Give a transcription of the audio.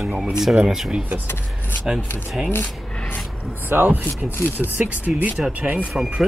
Normally liters. And the tank itself, you can see it's a 60-liter tank from